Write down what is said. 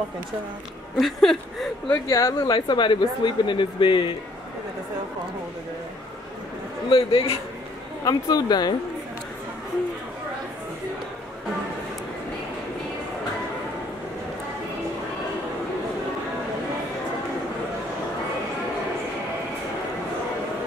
Fucking chill out. Look, y'all, look like somebody was sleeping in this bed. Look at the cell phone holder, girl. Look, I'm too done.